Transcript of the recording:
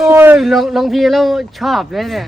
ยหลวงพี่เราชอบเลยเนี่ย